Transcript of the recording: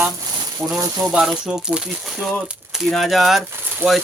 1500, 1200, 2500, 3000।